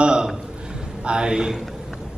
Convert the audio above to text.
Love. I